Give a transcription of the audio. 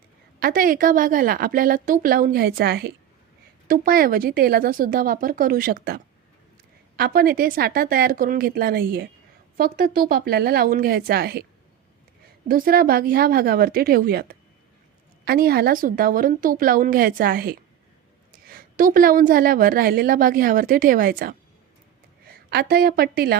आता एका भागाला आपल्याला तूप लावून घ्यायचं आहे. तुपाऐवजी तेलाचा सुद्धा वापर करू शकता. आपण इथे साठा तयार करून घेतला नाहीये, फक्त तूप आपल्याला लावून घ्यायचं आहे. दुसरा भाग ह्या भागावरती ठेवूयात आणि ह्याला सुद्धा वरून तूप लावून घ्यायचं आहे. तूप लावून झाल्यावर राहिलेला भाग ह्यावरती ठेवायचा. आता या पट्टीला